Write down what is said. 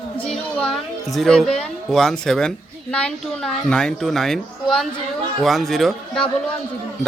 01 017 929 929 10 10 110।